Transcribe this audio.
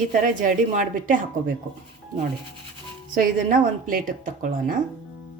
ಈ ಥರ ಜರಡಿ ಮಾಡಿಬಿಟ್ಟೆ ಹಾಕ್ಕೋಬೇಕು ನೋಡಿ. ಸೊ ಇದನ್ನು ಒಂದು ಪ್ಲೇಟಿಗೆ ತಕ್ಕೊಳ್ಳೋಣ.